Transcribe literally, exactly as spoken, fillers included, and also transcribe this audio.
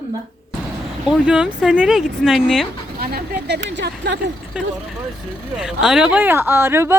Oğlum sen nereye gittin annem? Anam benden önce atladı. Arabayı seviyor. Arabaya araba.